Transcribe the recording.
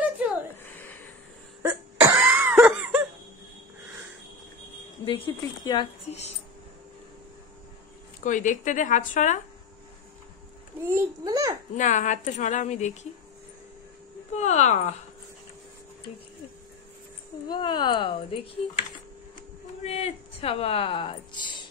দেখি তুই কি আঁকছিস। কই দেখতে দে, হাত সরা। লিখবো না? না, হাতটা সরা, আমি দেখি। বাহ, দেখি, ওয়াও, দেখি, ওরে সাবাস।